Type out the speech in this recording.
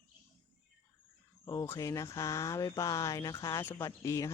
โอเคนะคะ บ๊ายบายนะคะ สวัสดีนะคะ